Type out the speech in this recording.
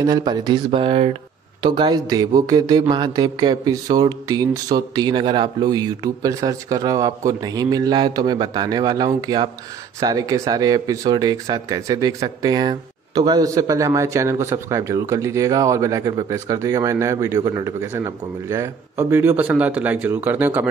Channel परिधीश bird. तो guys, देवों के देव महादेव के एपिसोड 303 अगर आप लोग यूट्यूब पर सर्च कर रहे हो आपको नहीं मिल रहा है तो मैं बताने वाला हूं कि आप सारे के सारे एपिसोड एक साथ कैसे देख सकते हैं। तो गाइस, उससे पहले हमारे चैनल को सब्सक्राइब जरूर कर लीजिएगा और बेल आइकन पर प्रेस कर दीजिएगा, हमारे नए वीडियो का नोटिफिकेशन आपको मिल जाए। और वीडियो पसंद आए तो लाइक जरूर कर दें, कमेंट।